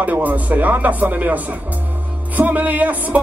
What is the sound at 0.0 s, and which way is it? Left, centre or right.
Speech, right.